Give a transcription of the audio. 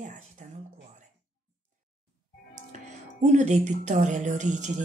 Agitano il cuore. Uno dei pittori alle origini